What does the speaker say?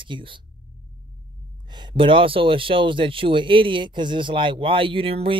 Excuse. But also it shows that you an idiot, because it's like, why you didn't bring